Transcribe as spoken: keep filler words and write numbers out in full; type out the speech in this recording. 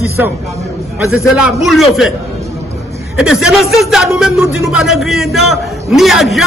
Matisan. Parce que c'est la boule yo fait. Et bien c'est dans ce sens nous-mêmes nous disons nous pas dans griyen ni ak.